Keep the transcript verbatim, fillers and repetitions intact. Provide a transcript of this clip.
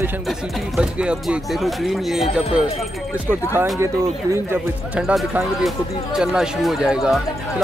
Station की सीटी बज गई। अब ये देखो ग्रीन, ये जब इसको दिखाएंगे तो ग्रीन जब झंडा दिखाएंगे तो ये खुद ही चलना शुरू हो जाएगा।